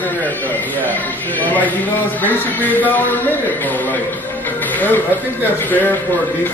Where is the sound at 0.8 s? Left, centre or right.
Left.